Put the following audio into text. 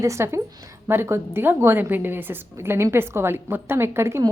Stuffing మరి కొద్దిగా గోధుమ పిండి వేసేసి ఇట్లా నింపేసుకోవాలి. మొత్తం ఎక్కడికి.